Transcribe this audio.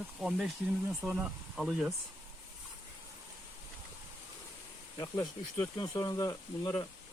15-20 gün sonra alacağız. Yaklaşık 3-4 gün sonra da bunlara